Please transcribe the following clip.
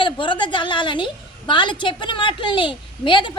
బురద జల్లాలని వాళ్ళు చెప్పిన మాటల్ని మీద.